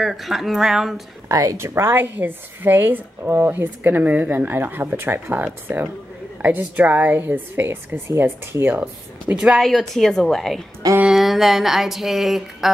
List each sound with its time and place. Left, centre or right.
0.0 s speech: centre
1.3 s speech: right
1.6 s a woman's voice: right
9.3 s a woman's voice: centre
9.6 s speech: centre